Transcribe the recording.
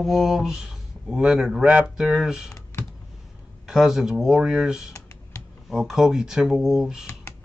Wolves, Leonard Raptors, Cousins Warriors, Okogie Timberwolves.